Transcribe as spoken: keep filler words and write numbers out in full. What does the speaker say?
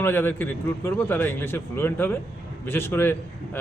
আমরা যাদেরকে রিক্রুট করব, তারা ইংলিশে ফ্লুয়েন্ট হবে। বিশেষ করে।